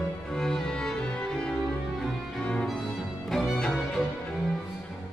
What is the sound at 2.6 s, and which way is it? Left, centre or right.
Music, centre.